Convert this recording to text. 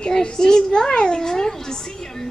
Incredible to see him.